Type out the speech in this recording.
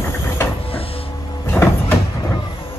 (no speech)